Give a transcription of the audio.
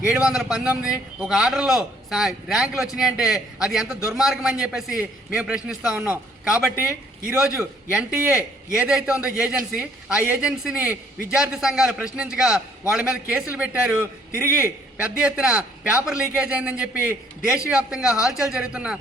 719 ఒక ఆర్డర్లో ర్యాంకులు వచ్చినాయంటే అది ఎంత దుర్మార్గం అని చెప్పేసి మేము ప్రశ్నిస్తూ ఉన్నాం. కాబట్టి ఈరోజు ఎన్టీఏ ఏదైతే ఉందో ఏజెన్సీ, ఆ ఏజెన్సీని విద్యార్థి సంఘాలు ప్రశ్నించగా వాళ్ళ మీద కేసులు పెట్టారు. తిరిగి పెద్ద ఎత్తున పేపర్ లీకేజ్ అయిందని చెప్పి దేశవ్యాప్తంగా హాల్చల్ జరుగుతున్న.